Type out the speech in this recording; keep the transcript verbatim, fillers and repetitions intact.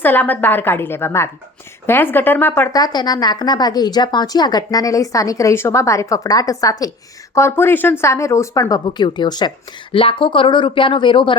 સલામત બહાર કાઢી લેવામાં આવી. ભેંસ ગટરમાં પડતા તેના નાકના ભાગે ઈજા પહોંચી. આ ઘટનાને લઈ સ્થાનિક રહીશોમાં ભારે ફફડાટ સાથે કોર્પોરેશન સામે રોષ પણ ભભૂકી ઉઠ્યો છે. લાખો કરોડો રૂપિયાનો વેરો ભરવા.